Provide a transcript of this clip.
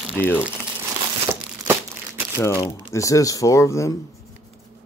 Deals. So it says 4 of them.